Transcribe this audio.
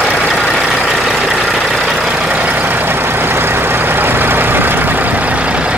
(no speech)